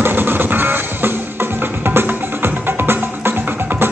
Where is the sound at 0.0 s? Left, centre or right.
Right.